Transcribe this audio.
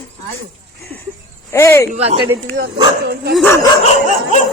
ఏయ్. నువ్వు అక్కడి నుంచి.